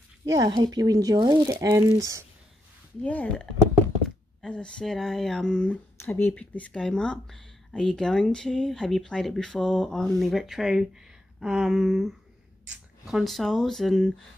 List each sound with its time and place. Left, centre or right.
0.2 s speech: centre
3.0 s speech: centre